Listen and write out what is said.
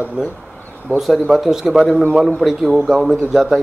में बहुत सारी बातें उसके बारे में मालूम पड़ी कि वो गांव में तो जाता ही।